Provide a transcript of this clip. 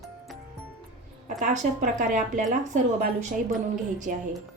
आता अशाच प्रकारे आपल्याला सर्व बालुशाही बनवून घ्यायची आहे.